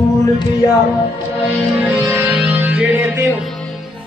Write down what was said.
पिया। जेड़े दिन।